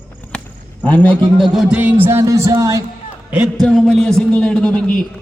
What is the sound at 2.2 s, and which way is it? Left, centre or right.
Speech, right.